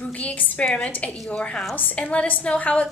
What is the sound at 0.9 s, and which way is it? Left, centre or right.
Speech, left.